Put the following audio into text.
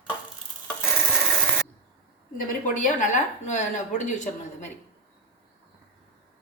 இந்த மாதிரி பொடியை நல்லா பொடிஞ்சு வச்சிடணும். இந்த மாதிரி.